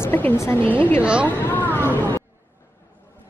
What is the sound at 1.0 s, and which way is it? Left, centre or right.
Speech, centre.